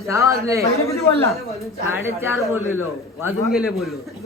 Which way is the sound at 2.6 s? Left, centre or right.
Left.